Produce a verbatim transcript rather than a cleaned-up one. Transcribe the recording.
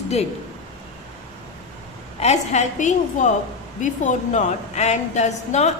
Did as helping verb before not and does not.